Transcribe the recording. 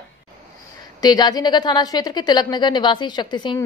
तेजाजी नगर थाना क्षेत्र के तिलक नगर निवासी शक्ति सिंह